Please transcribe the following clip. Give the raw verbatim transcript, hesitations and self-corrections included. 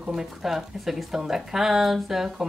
Como é que tá essa questão da casa, como